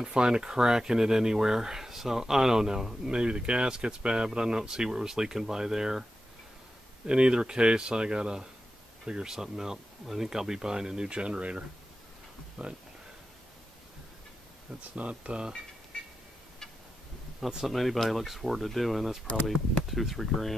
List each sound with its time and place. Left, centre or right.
0.0 s speech: centre
7.1 s speech: right
15.0 s speech: right
17.6 s speech: centre